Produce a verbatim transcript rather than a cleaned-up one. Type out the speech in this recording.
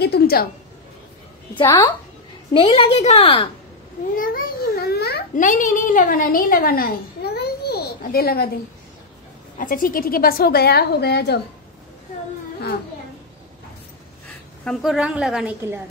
तुम जाओ जाओ, नहीं लगेगा। मम्मा। नहीं नहीं नहीं लगाना, नहीं लगाना है। दे लगा दे। अच्छा ठीक है ठीक है, बस हो गया हो गया, जाओ। हाँ, हमको रंग लगाने के लिए।